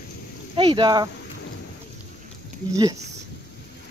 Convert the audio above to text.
Ada! Yes!